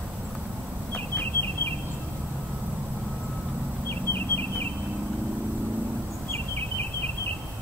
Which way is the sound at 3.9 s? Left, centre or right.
Left.